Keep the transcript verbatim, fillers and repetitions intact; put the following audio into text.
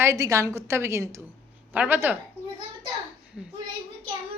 দিয়ে গান করতে হবে কিন্তু, পারবা তো? উড়ে যাবে তো? উড়ে কেমন?